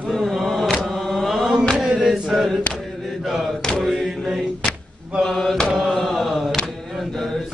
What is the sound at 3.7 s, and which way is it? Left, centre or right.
Mantra, centre.